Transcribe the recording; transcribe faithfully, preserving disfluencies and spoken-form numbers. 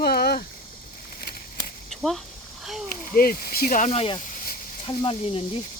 좋아. 좋아? 내일 비가 안 와야 잘 말리는데.